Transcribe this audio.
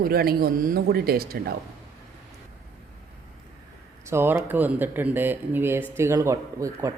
കുരുവാണെങ്കിൽ ഒന്നും കൂടി ടേസ്റ്റ് ഉണ്ടാവും. ചോറൊക്കെ വെന്തിട്ടുണ്ട്. ഇനി വേസ്റ്റുകൾ.